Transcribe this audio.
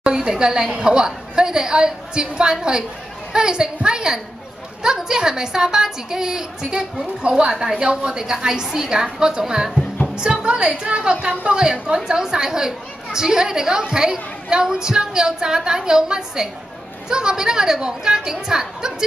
佢哋嘅領土啊，佢哋愛佔翻去，佢哋成批人都唔知係咪沙巴自己本土啊，但係有我哋嘅 IC 㗎嗰種啊，上過嚟將一個甘榜嘅人趕走晒去，住喺佢哋嘅屋企，有槍有炸彈有乜成，所以我變得我哋皇家警察都唔知。